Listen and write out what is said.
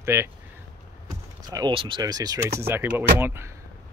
There. So awesome service history, it's exactly what we want.